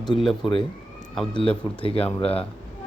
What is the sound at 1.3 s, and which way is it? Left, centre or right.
Speech, left.